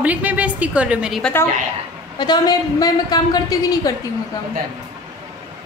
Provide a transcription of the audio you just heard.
Public में बेइज्जती कर रहे हो मेरी। बताओ बताओ, मैं काम करती हूँ कि नहीं करती हूँ मैं काम? पता नहीं।